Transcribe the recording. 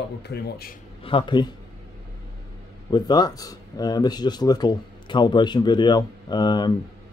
We're pretty much happy with that. And this is just a little calibration video.